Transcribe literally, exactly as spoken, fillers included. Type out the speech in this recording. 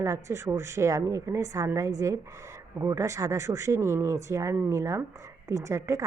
লাগছে সর্ষে। আমি এখানে সানরাইজের গোটা সাদা সর্ষে নিয়ে নিয়েছি আর নিলাম তিন চারটে।